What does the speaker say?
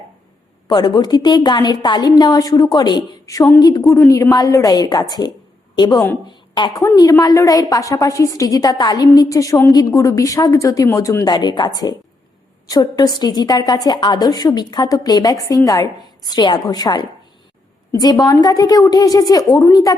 পরবর্তীতে গানের তালিম নেওয়া শুরু করে সঙ্গীত গুরু নির্মাল্য রায়ের কাছে এবং এখন নির্মাল্য রায়ের পাশাপাশি সৃজিতা তালিম নিচ্ছে সঙ্গীত গুরু বিশাখ জ্যোতি মজুমদারের কাছে। ছোট্ট সৃজিতার কাছে আদর্শ বিখ্যাত প্লেব্যাক সিঙ্গার শ্রেয়া ঘোষাল, যে বনগাঁ থেকে উঠে এসেছে অরুণিতা।